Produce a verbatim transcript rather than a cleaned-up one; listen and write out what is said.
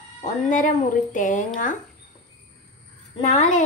ഒന്നര മുറി തേങ്ങ, നാല്.